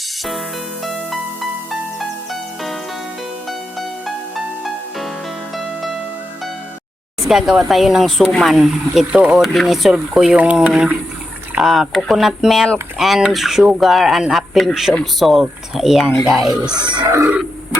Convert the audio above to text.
Gagawa tayo ng suman. Ito, oh, dinisolve ko yung coconut milk and sugar and a pinch of salt. Ayan, guys.